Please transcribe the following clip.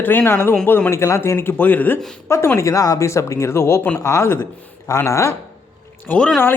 Train ஆனது 9 மணிக்கெல்லாம் தேனிக்கு போயிடுது. 10 மணிக்கு தான் ஆஃபீஸ் அப்படிங்கிறது ஓப்பன் ஆகுது. ஆனால் ஒரு நாளைக்கு